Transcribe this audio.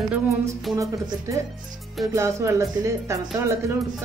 2-3 സ്പൂണൊക്കെ എടുത്തിട്ട് ഒരു ഗ്ലാസ് വെള്ളത്തിൽ, തണുത്ത വെള്ളത്തിൽ കൊടുക്കുക.